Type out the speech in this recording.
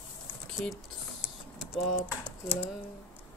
Kids Battle.